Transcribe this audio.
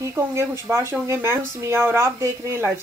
ठीक होंगे, खुशबाश होंगे। मैं हूं समिया और आप देख रहे हैं लाइफ।